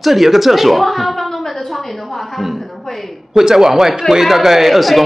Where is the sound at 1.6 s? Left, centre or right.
Centre.